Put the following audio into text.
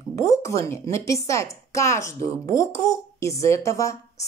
Буквами написать каждую букву из этого.